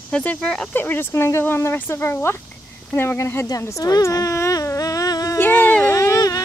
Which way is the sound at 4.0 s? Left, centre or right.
Left.